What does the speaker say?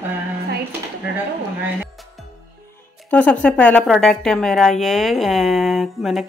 Product मंगाए हैं। तो सबसे पहला प्रोडक्ट है मेरा ये, मैंने।